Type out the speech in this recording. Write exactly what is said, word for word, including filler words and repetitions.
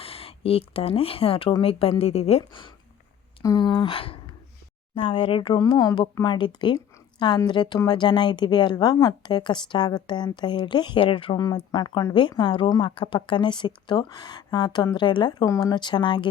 ಈಗ ತಾನೇ ರೂಮಿಗೆ ಬಂದಿದ್ದೀವಿ. ನಾವೆರಡು ರೂಮು ಬುಕ್ ಮಾಡಿದ್ವಿ. ಅಂದರೆ ತುಂಬ ಜನ ಇದ್ದೀವಿ ಅಲ್ವಾ, ಮತ್ತು ಕಷ್ಟ ಆಗುತ್ತೆ ಅಂತ ಹೇಳಿ ಎರಡು ರೂಮ್ ಇದು ಮಾಡ್ಕೊಂಡ್ವಿ. ರೂಮ್ ಅಕ್ಕಪಕ್ಕನೇ ಸಿಕ್ತು, ತೊಂದರೆ ಇಲ್ಲ, ರೂಮೂ ಚೆನ್ನಾಗಿತ್ತು.